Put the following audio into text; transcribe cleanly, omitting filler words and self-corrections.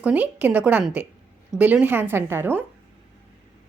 కొని కింద కూడా అంతే. బెలూన్ హ్యాండ్స్ అంటారు.